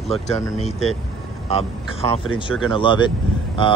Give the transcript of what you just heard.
Looked underneath it. I'm confident you're gonna love it.